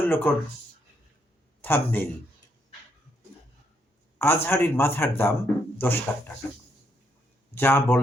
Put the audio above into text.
চাঞ্চল্যকর থাম্বনেইল। আজহারীর মাথার দাম 10 লাখ টাকা, যা।